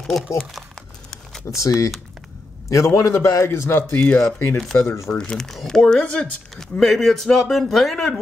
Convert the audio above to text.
Let's see. Yeah, the one in the bag is not the painted feathers version. Or is it? Maybe it's not been painted.